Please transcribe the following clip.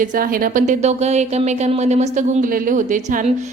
आहे ना, पण ते दोघं एकमेकांमध्ये मस्त गुंगलेले होते छान.